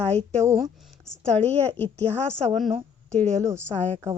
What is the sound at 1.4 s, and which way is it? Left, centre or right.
Speech, right.